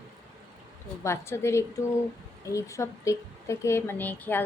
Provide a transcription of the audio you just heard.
তো বাচ্চাদের একটু এইসব দিক থেকে মানে খেয়াল।